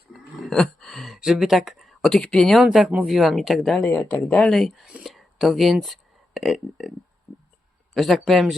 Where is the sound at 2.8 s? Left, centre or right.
Centre.